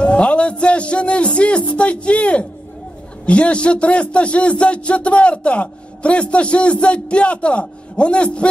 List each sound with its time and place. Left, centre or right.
0.0 s speech: left